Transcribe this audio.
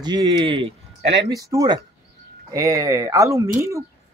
Ela é mistura, alumínio.